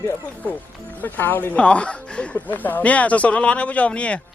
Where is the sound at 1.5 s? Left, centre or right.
Centre.